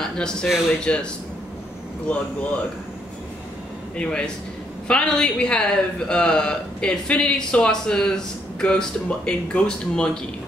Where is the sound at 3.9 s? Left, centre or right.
Centre.